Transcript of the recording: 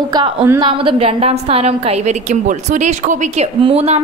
ഒന്നാമതും രണ്ടാം സ്ഥാനവും കൈവരിക്കുമ്പോൾ സുരേഷ് ഗോപിക്ക് മൂന്നാം